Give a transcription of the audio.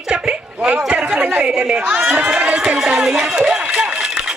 Cappe ay carax lañ koy demee ndax ragal seen dàll yàqu.